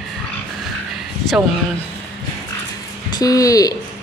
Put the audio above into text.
ส่ง ที่